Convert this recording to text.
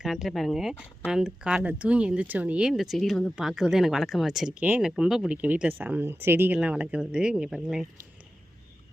காட்டுறேன் பாருங்கள். நான் வந்து காலைல தூங்கி எழுந்திரிச்சோடனேயே இந்த செடிகளை வந்து பார்க்குறது எனக்கு வழக்கமாக வச்சுருக்கேன். எனக்கு ரொம்ப பிடிக்கும் வீட்டில் செடிகள்லாம் வளர்க்குறது. இங்கே பாருங்களேன்.